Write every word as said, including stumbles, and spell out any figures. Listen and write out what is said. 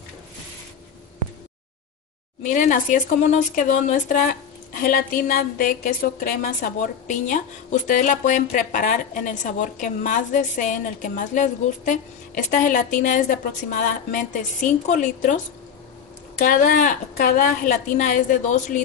Miren, así es como nos quedó nuestra gelatina de queso crema sabor piña. Ustedes la pueden preparar en el sabor que más deseen, el que más les guste. Esta gelatina es de aproximadamente cinco litros. Cada, cada gelatina es de dos litros.